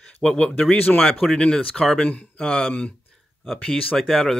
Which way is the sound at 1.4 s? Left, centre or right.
Centre.